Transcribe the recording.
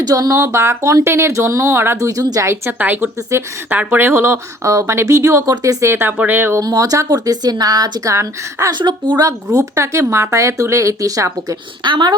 জন্য বা কন্টেন্টের জন্য ওরা দুইজন যা ইচ্ছা তাই করতেছে। তারপরে হলো মানে ভিডিও করতেছে, তারপরে মজা করতেছে, নাচ গান, আসলে পুরা গ্রুপটাকে মাথায় তুলে এই তিশা আপুকে। আমারও।